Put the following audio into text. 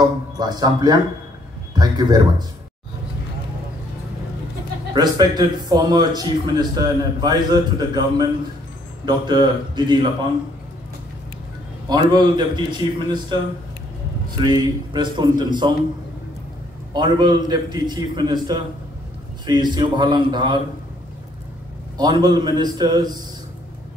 Ba Shangpliang. Thank you very much. Respected former Chief Minister and Advisor to the Government, Dr. Didi Lapang, Honorable Deputy Chief Minister, Sri Prestone Tynsong, Honorable Deputy Chief Minister, Sri Sniawbhalang Dhar, Honorable Ministers,